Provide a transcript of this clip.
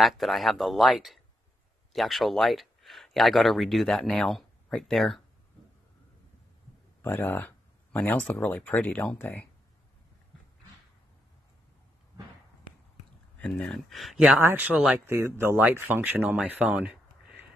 Fact that I have the light, the actual light. Yeah, I got to redo that nail right there. But my nails look really pretty, don't they? And then, yeah, I actually like the light function on my phone.